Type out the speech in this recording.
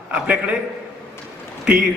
आपल्याकडे ती.